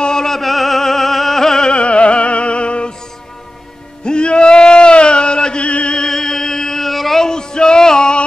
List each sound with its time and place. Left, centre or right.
0.0 s music: centre
0.4 s music: centre
1.7 s opera: left
4.0 s music: left
5.9 s chant: centre
6.9 s a sound: centre
7.2 s music: centre